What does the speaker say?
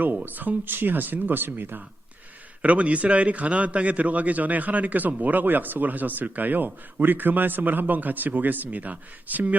성취하신 것입니다. 여러분, 이스라엘이 가나안 땅에 들어가기 전에 하나님께서 뭐라고 약속을 하셨을까요? 우리 그 말씀을 한번 같이 보겠습니다.